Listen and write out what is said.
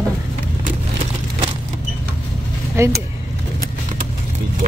Ay, hindi. Speed.